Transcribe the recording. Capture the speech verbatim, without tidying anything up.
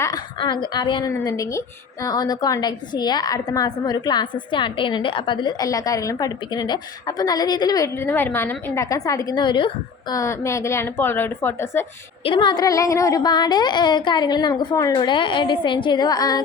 അറിയാനെന്നുണ്ടെങ്കിൽ ഒന്ന് കോൺടാക്റ്റ് ചെയ്യുക. അടുത്ത മാസം ഒരു ക്ലാസ് സ്റ്റാർട്ട് ചെയ്യുന്നുണ്ട്. അപ്പോൾ അതിൽ എല്ലാ കാര്യങ്ങളും പഠിപ്പിക്കുന്നുണ്ട്. അപ്പോൾ നല്ല രീതിയിൽ വീട്ടിലിരുന്ന് വരുമാനം ഉണ്ടാക്കാൻ സാധിക്കുന്ന ഒരു മേഖലയാണ് പോളറോയിഡ് ഫോട്ടോസ്. ഇത് മാത്രമല്ല, ഇങ്ങനെ ഒരുപാട് കാര്യങ്ങൾ നമുക്ക് ഫോണിലൂടെ ഡിസൈൻ ചെയ്ത്.